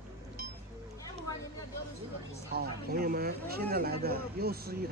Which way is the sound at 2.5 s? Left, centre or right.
Right.